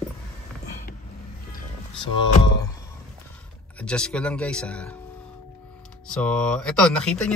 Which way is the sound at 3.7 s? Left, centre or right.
Centre.